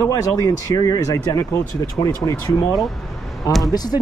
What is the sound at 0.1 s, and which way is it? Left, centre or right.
Speech, left.